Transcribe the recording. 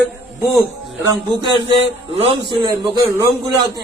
বুক এবং বুকের যে লোম ছিল, বুকের লোমগুলো।